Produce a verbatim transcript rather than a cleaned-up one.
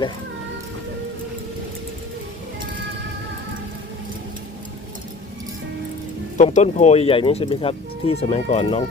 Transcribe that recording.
ตรงต้นโพใหญ่ๆนี้ใช่ไหมครับ ที่สมัยก่อนน้อง